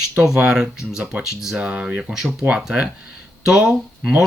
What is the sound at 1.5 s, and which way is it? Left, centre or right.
Speech, centre.